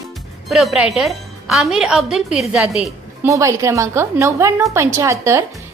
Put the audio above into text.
Proprietor Aamir Abdul Pirzade. Mobile क्रमांक 9975.